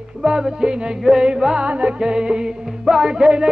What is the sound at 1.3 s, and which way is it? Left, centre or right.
Music, centre.